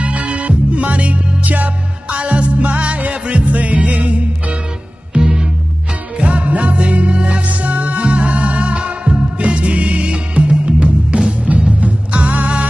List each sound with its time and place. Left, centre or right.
0.0 s music: right
2.0 s music: right
5.1 s music: right
6.1 s music: right
7.4 s music: right